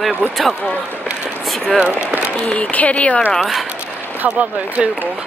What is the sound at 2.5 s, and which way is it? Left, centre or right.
Speech, left.